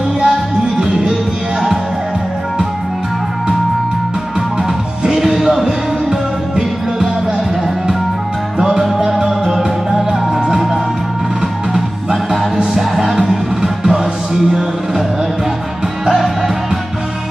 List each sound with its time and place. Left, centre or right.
0.3 s music: centre
5.0 s music: centre
8.5 s music: centre
13.6 s music: right